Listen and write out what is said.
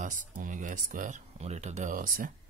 Plus omega square, আমার এটা দেওয়া আছে।